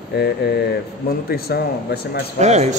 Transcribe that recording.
Manutenção vai ser mais fácil.